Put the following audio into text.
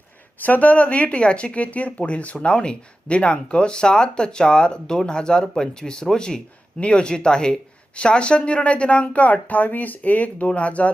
सदर रीट याचिकेतील पुढील सुनावणी दिनांक 7/4/2025 रोजी नियोजित आहे. शासन निर्णय दिनांक 28/1/2000.